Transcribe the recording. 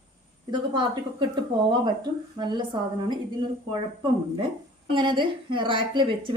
ഇതൊക്കെ പാർട്ടിക്കൊക്കെ ഇട്ട് പോവാൻ പറ്റും, നല്ല സാധനമാണ്. ഇതിനൊരു കുഴപ്പമുണ്ട്. അങ്ങനെ അത് റാക്കിൽ വെച്ച്.